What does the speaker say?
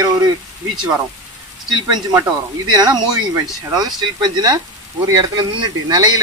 ஒரு வீச்சு வரும், ஸ்டில் பஞ்ச் மட்டும் வரும். இது என்னன்னா மூவிங் பஞ்ச். அதாவது ஸ்டில் பஞ்சுனா ஒரு இடத்துல நின்றுட்டு நிலையில.